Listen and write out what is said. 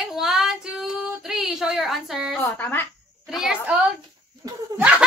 1, 2, 3. Show your answers. Oh, tama. 3 years old.